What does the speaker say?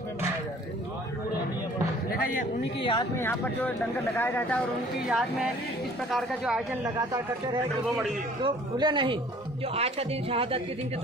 देखा, ये उन्हीं की याद में यहाँ पर जो लंगर लगाया जाता है और उनकी याद में इस प्रकार का जो आयोजन लगातार करते रहे, जो भूले नहीं, जो आज का दिन शहादत के दिन के।